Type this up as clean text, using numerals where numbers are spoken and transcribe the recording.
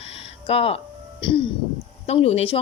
ก็ ต้องอยู่ในช่วง